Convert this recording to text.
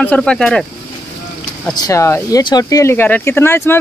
500 रुपये कैरेट। अच्छा, ये छोटी वाली कैरेट कितना इसमें?